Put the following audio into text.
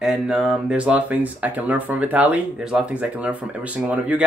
And there's a lot of things I can learn from Vitaliy. There's a lot of things I can learn from every single one of you guys.